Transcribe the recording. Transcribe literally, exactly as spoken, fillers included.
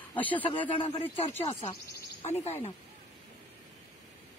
अशें सगळ्या जाणां कडेन चर्चा आसा आनी कांय ना.